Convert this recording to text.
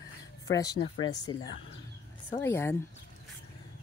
Fresh na fresh sila. So, ayan.